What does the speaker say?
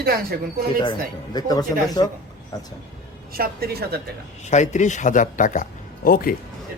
চিটাগং সেগুন, কোনো মিক্স নাই। দেখতে পাচ্ছেন দর্শক। আচ্ছা, 37,000 টাকা। 37,000 টাকা। ওকে।